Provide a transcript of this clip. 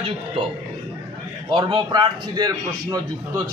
যুক্ত, কর্মপ্রার্থীদের প্রশ্ন যুক্ত।